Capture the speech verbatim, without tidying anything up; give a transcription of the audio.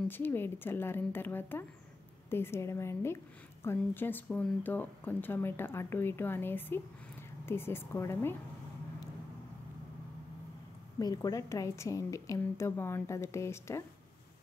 నుంచి వేడి చల్లారిన తర్వాత తీసేయడమే అండి. కొంచెం స్పూన్తో కొంచెం ఇటు అటు ఇటు అనేసి తీసేసుకోవడమే. మీరు కూడా ట్రై చేయండి, ఎంతో బాగుంటుంది టేస్ట్.